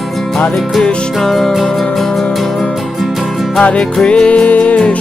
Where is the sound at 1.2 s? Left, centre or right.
Centre.